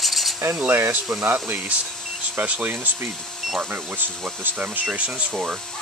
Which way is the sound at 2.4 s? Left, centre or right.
Right.